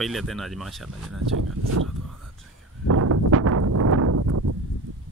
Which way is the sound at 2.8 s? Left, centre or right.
Right.